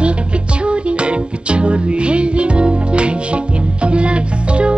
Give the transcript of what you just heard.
एक छोरी है ये इनकी लव।